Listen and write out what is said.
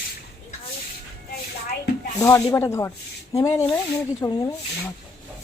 ধর ডিবাটা ধর, নেমে নেমে নেমে, কিছু নেমে ধর।